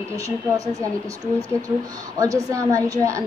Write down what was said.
Process यानी कि stools के थ्रू, और जिससे हमारी जो है।